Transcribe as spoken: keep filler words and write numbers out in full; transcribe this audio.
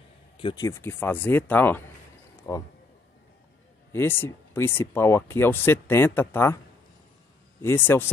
Que eu tive que fazer, tá? Ó. Ó. Esse principal aqui é o setenta, tá? Esse é o